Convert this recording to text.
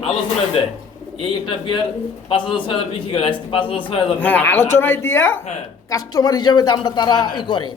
আলোচনায় দেয়। এই একটা পেয়ার 5000 6000 বিক্রি করে, আজকে 5000 6000। হ্যাঁ, আলোচনায় দিয়া কাস্টমার হিসাবে দামটা তারা ই করে।